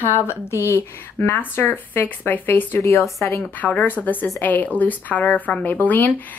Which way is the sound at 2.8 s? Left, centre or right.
Left.